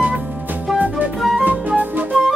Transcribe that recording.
(no speech)